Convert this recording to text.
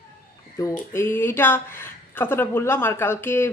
তো এইটা কথাটা বললাম। আর কালকে